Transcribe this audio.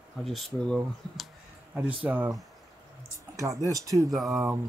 I just spilled over. I just got this too, the